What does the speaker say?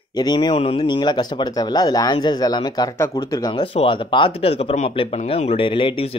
எதையுமே ஒன்று வந்து நீங்களாக கஷ்டப்பட தேவையில்ல. அதில் ஆன்சர்ஸ் எல்லாமே கரெக்டாக கொடுத்துருக்காங்க. ஸோ அதை பார்த்துட்டு அதுக்கப்புறம் அப்ளை பண்ணுங்கள். உங்களுடைய ரிலேட்டிவ்ஸ்.